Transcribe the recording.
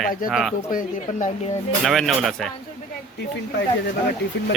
पाहिजे तर टोप आहे, ते पण 99. 99लाच आहे. टिफिन पाहिजे ते बघा, टिफिन.